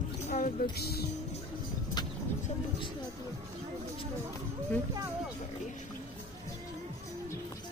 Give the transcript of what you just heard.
Comic books. Some books.